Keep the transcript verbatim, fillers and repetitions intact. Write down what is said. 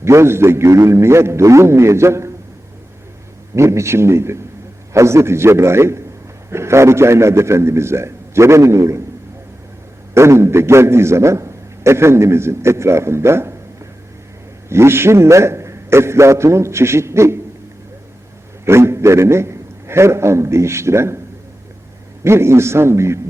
Gözle görülmeye doyulmayacak bir biçimdeydi. Hazreti Cebrail, Fahri Kainat Efendimiz'e Cebel-i Nur'un önünde geldiği zaman Efendimizin etrafında yeşille Eflatun'un çeşitli renklerini her an değiştiren bir insan büyüklüğü.